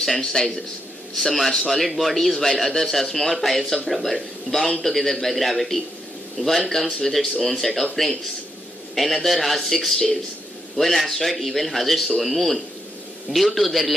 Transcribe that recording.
And sizes. Some are solid bodies while others are small piles of rubber bound together by gravity. One comes with its own set of rings. Another has six tails. One asteroid even has its own moon. Due to their